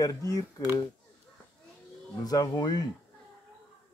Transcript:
Dire que nous avons eu.